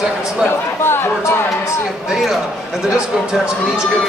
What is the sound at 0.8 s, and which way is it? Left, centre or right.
Speech, left.